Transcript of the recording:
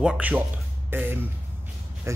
Workshop.